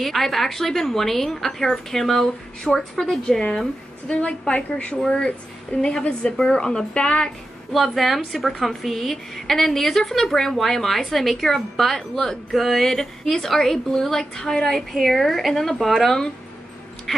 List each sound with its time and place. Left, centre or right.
0.0 s a woman's voice: centre
3.0 s speech: centre
4.1 s a woman's voice: left
7.7 s a woman's voice: centre